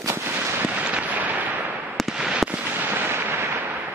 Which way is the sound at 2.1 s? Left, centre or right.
Centre.